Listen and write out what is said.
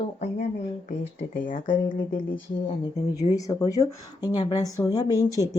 તો અહીંયા મેં પેસ્ટ તૈયાર કરી લીધેલી છે અને તમે જોઈ શકો છો, અહીંયા આપણા સોયાબીન છે.